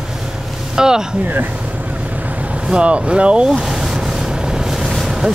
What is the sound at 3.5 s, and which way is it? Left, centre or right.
Boat, centre.